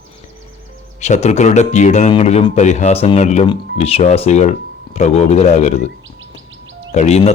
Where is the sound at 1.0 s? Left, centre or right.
Left.